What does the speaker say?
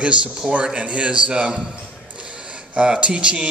His support and his teaching.